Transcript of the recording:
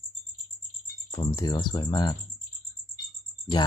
ผมถือว่าสวยมาก